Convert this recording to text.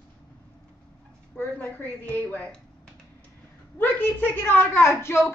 Where's my crazy 8-way? Rookie ticket autograph, Joe